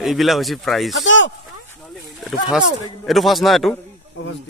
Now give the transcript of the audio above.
এইবিলাক হৈছে প্ৰাইজ। এইটো ফাৰ্ষ্ট না এইটো?